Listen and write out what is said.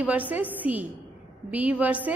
Versus C, B versus.